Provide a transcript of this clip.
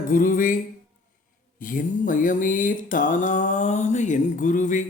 குருவே, என் மயமே தானான என் குருவே.